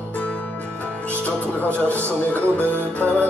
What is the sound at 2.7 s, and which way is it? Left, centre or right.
Music, left.